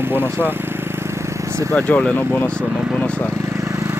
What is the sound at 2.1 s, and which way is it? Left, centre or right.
Speech, left.